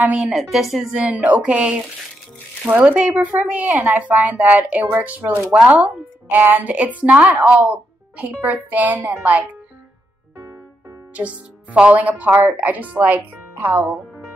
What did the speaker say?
I mean, this is an okay toilet paper for me, and I find that it works really well, and it's not all paper thin and like just falling apart. I just like how